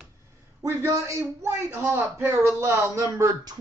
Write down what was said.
We've got a white hot parallel number